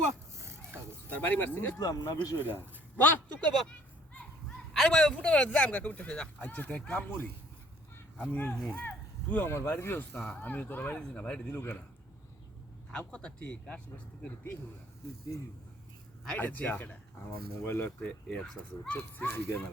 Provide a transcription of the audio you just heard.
তার বাড়ি মারছি। বুঝলাম না বিষয়টা। বাহ, চুপ কর বাহ। আরে ভাই, ফুটো মার যা, আমাকে উঠে যা। আচ্ছা, তাই কাম করি আমি, হুন, তুই আমার বাড়ি দিস না, আমি তোর বাড়ি দিস না, বাইরে দিল কেন? তাও কথা ঠিক, আশেপাশে থেকে দিই না। তুই দিবি না। আচ্ছা, আমার মোবাইলে একটা অ্যাপস আছে, বুঝছো, সিসি ক্যামেরা।